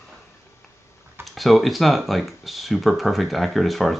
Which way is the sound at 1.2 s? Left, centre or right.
Centre.